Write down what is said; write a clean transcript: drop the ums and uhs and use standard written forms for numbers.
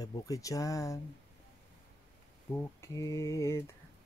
Bukid dyan. Bukid.